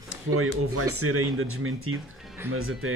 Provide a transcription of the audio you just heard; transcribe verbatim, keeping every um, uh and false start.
Foi ou vai ser ainda desmentido, mas até.